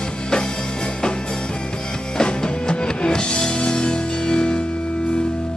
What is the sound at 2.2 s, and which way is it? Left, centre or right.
Music, left.